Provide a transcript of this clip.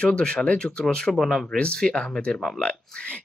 সালে যুক্তরাষ্ট্র বনাম রিজভী আহমেদের মামলায়।